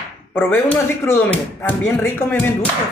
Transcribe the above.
Probé uno así crudo, miren. También rico, miren, bien dulce.